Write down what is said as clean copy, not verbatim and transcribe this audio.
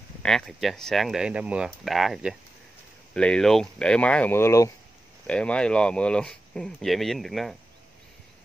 Ác thiệt chứ, sáng để nó mưa đã thiệt chứ. Lì luôn, để máy mà mưa luôn. Để máy lo mưa luôn. Vậy mới dính được nó.